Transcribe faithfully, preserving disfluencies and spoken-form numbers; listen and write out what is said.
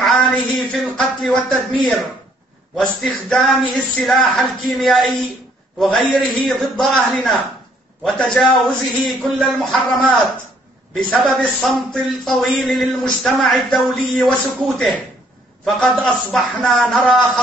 إمعانه في القتل والتدمير واستخدامه السلاح الكيميائي وغيره ضد أهلنا وتجاوزه كل المحرمات بسبب الصمت الطويل للمجتمع الدولي وسكوته، فقد أصبحنا نرى.